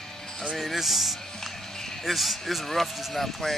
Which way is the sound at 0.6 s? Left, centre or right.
Centre.